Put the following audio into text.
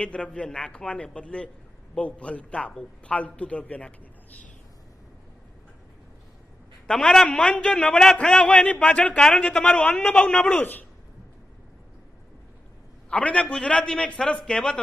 દ્રવ્ય નાખવાને બદલે બહુ ભલતા, બહુ ફાલતુ દ્રવ્ય નાખી દીધા છે. તમારા મન જો નબળા થયા હોય એની પાછળ કારણ છે તમારું અન્ન બહુ નબળું છે. આપણે ત્યાં ગુજરાતીમાં એક સરસ કહેવત.